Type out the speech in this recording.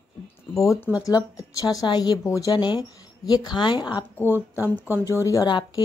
बहुत मतलब अच्छा सा ये भोजन है, ये खाएं, आपको कमजोरी और आपके।